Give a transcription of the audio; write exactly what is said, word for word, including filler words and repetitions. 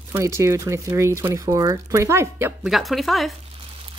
twenty-two, twenty-three, twenty-four, twenty-five. Yep, we got twenty-five.